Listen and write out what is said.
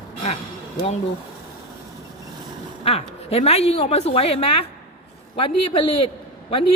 อ่ะ ลองดู อ่ะ เห็นไหมยิงออกมาสวยเห็นไหม วันที่ผลิตวันที่